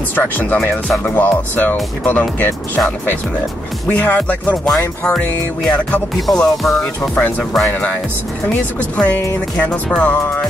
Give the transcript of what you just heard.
Instructions on the other side of the wall so people don't get shot in the face with it. We had like a little wine party. We had a couple people over, mutual friends of Brian and I's. The music was playing, the candles were on.